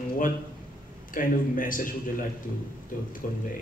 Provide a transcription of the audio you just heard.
What kind of message would you like to convey?